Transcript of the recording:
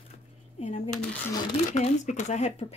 And I'm going to need some more U-pins because I had prepared.